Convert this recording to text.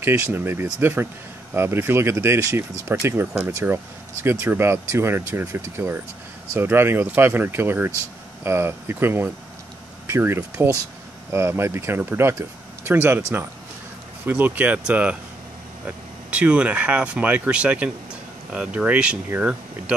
And maybe it's different, but if you look at the data sheet for this particular core material, it's good through about 200, 250 kilohertz. So driving with a 500 kilohertz equivalent period of pulse might be counterproductive. Turns out it's not. If we look at a 2.5 microsecond duration here, we